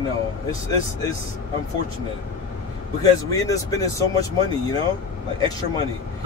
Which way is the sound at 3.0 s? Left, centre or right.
Centre.